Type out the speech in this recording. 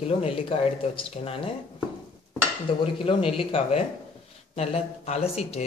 Kilo நெல்லிக்காய் எடுத்து வச்சுருக்கேன் நான். இந்த 1 கிலோ நெல்லிக்காவை நல்லா அலசிட்டு.